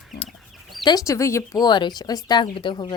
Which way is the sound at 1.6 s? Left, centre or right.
Left.